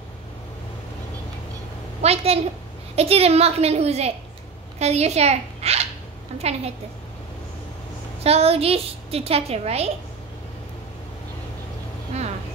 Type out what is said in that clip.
White then, it's either Muckman who's it. Because you're sheriff. Ah! I'm trying to hit this. So OG's detective, right?